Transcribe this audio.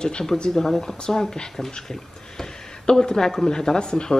تحبوا تزيدوها ولا تنقصوها ما كاين حتى مشكل. طولت معكم الهضرة، سمحوا.